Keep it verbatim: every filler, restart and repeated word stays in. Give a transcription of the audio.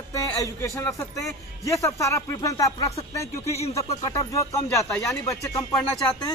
सकते हैं, एजुकेशन रख सकते हैं, ये सब सारा प्रेफरेंस आप रख सकते हैं, क्योंकि इन सब का कटऑफ जो है कम जाता है, यानी बच्चे कम पढ़ना चाहते हैं।